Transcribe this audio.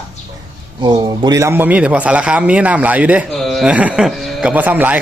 โอ้บุรีรัมย์บ่มีแต่พอสารคามมีน้ำหลายอยู่เด้ เออ กับว่าซ้ำหลาย